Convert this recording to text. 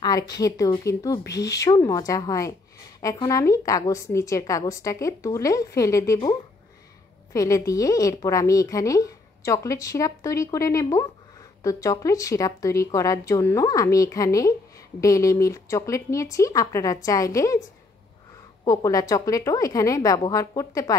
আর খেতেও কিন্তু ভীষণ মজা হয়। এখন আমি নিচের কাগজটাকে তুলে ফেলে দেব। ফেলে দিয়ে এরপর আমি এখানে চকলেট সিরাপ তৈরি করে নেব। তো চকলেট সিরাপ তৈরি করার জন্য আমি এখানে daily milk chocolate নিয়েছি। আপনারা চাইলে কোকোলা চকলেটও এখানে ব্যবহার করতে পারেন।